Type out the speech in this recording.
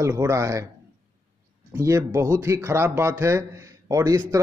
हो रहा है। ये बहुत ही ख़राब बात है और इस तरह।